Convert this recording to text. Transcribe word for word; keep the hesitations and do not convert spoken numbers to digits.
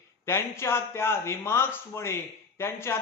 त्यांच्या त्या रिमार्क्समुळे, त्यांच्या.